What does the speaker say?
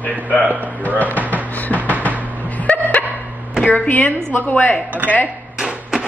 Take that, Europe. Europeans, look away, okay?